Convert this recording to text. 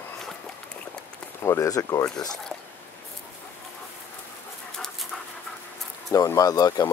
What is it, gorgeous? Knowing my luck, I'm